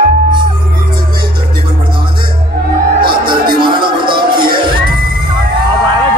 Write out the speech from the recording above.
शूरवीर जन्मे धरती पर प्रधान है और धरती महाराणा प्रताप की है।